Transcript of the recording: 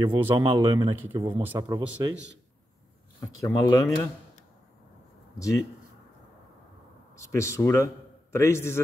Eu vou usar uma lâmina aqui que eu vou mostrar para vocês. Aqui é uma lâmina de espessura 3